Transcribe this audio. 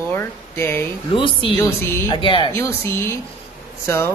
Day. Lucy. Lucy. Again. You see. So.